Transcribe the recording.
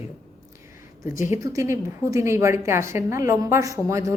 তো যেহেতু তিনি বহুদিন এই বাড়িতে আসেন না, লম্বা সময় ধরে।